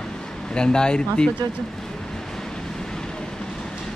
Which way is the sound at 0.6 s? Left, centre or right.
Centre.